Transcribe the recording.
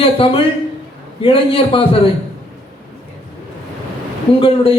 தமிழ் இளைஞர் பாசறை உங்களுடைய.